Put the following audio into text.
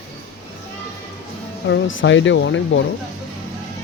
আর সাইডে অনেক বড়।